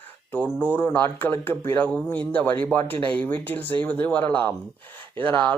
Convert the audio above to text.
90 நாட்களுக்கு பிறகும் இந்த வழிபாட்டினை வீட்டில் செய்வது வரலாம். இதனால்.